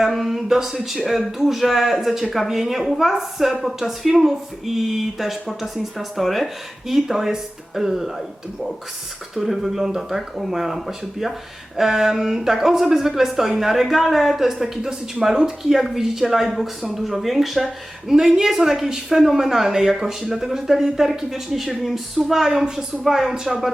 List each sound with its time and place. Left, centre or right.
0.0 s a woman's voice: centre
9.3 s a woman's voice: centre
22.6 s a woman's voice: centre
23.0 s a woman's voice: centre